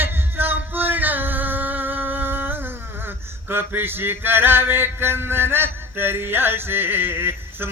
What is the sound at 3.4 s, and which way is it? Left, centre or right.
A man's voice, right.